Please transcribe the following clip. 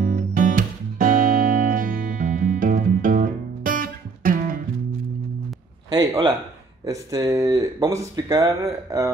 Hey, hola. Vamos a explicar.